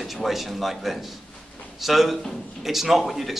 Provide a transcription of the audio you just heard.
Situation like this. So it's not what you'd expect.